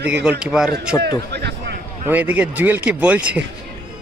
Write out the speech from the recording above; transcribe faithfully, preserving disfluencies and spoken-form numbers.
এদিকে গোলকিপার ছোট্ট এবং এদিকে জুয়েল কি বলছে।